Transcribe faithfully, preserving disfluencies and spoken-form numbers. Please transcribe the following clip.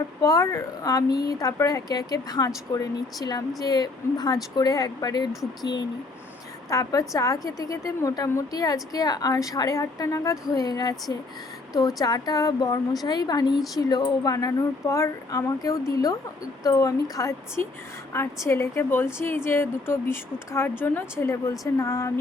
পর আমি তারপর একে একে ভাঁজ করে নিচ্ছিলাম যে ভাঁজ করে একবারে ঢুকিয়ে নিই। তারপর চা খেতে খেতে মোটামুটি আজকে সাড়ে আটটা নাগাদ হয়ে গেছে। তো চাটা বরমশাই বানিয়েছিল, ও বানানোর পর আমাকেও দিল, তো আমি খাচ্ছি। আর ছেলেকে বলছি যে দুটো বিস্কুট খাওয়ার জন্য, ছেলে বলছে না আমি।